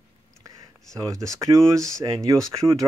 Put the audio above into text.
So the screws and your screwdriver.